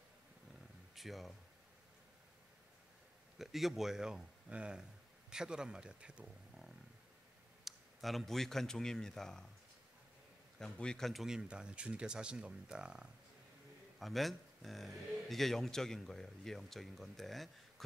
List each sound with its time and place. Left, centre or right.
0.9 s speech: centre
3.3 s speech: centre
7.6 s speech: centre
10.6 s speech: centre
11.2 s speech: centre
13.9 s speech: centre